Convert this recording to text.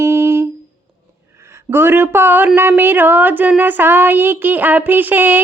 గురు పౌర్ణమి రోజున సాయికి అభిషేకం.